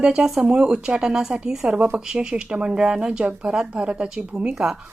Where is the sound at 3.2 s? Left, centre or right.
Right.